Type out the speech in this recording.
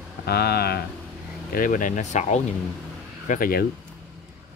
Cái bên đây nó sổ nhìn rất là dữ.